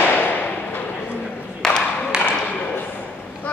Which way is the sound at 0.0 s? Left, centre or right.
Left.